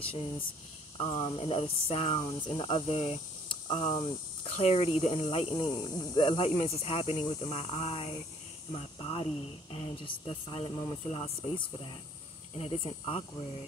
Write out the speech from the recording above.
And the other sounds and the other clarity, the enlightenment is happening within my eye and my body, and just the silent moments allow space for that. And it isn't awkward.